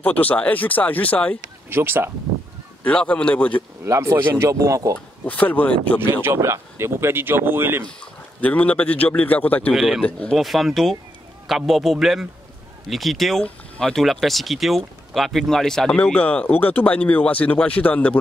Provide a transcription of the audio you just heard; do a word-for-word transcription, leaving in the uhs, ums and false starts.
Poto sa, e jouk sa, jou sa, Jouk sa. La fè moun nan job. La m fò jwenn job ou ankò. Ou fè l bon job li ankò. Jwenn job la. Depi ou pèdi job ou, rele m. Depi moun nan pèdi job li, li ka kontakte ou. Rele m. Ou gon fanm tou, k ap ba w pwoblèm, li kite ou, an tou l ap pèsekite ou, rapid m rale sa depi. Men ou gan, ou gan tou bay nimewo paske nou pral chita anndan pou.